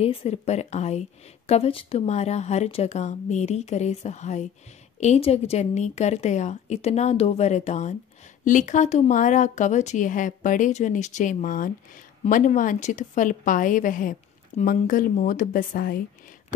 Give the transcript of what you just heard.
सिर पर आए। कवच तुम्हारा हर जगह मेरी करे सहाय। ए जग जननी कर दया इतना दो वरदान। लिखा तुम्हारा कवच यह पढ़े जो निश्चय मान। मन वांछित फल पाए वह मंगल मोद बसाए।